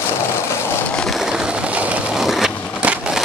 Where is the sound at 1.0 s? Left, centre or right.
Centre.